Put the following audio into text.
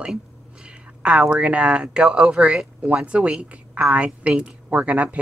We're going to go over it once a week. I think we're going to pick